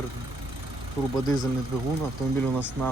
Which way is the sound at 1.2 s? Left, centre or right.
Centre.